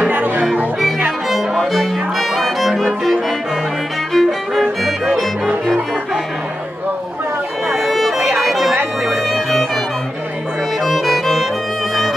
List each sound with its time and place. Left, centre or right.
0.1 s music: right
1.3 s violin: centre
7.7 s music: centre
10.9 s music: centre